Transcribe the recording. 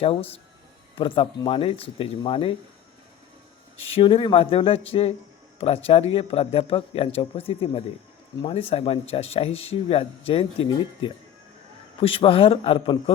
चाऊस, प्रताप माने, सुतेज माने, शिवनेरी महाविद्यालयाचे प्राचार्य, प्राध्यापक यांच्या उपस्थितीमध्ये माने साहेबांच्या 86व्या जयंतीनिमित्त पुष्पहार अर्पण करून.